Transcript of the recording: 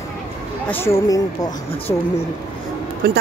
Assuming po. Assuming. Punta.